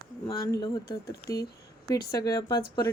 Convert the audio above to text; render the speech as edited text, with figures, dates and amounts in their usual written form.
आणलं होतं, तर ती पीठ सगळ्या 5.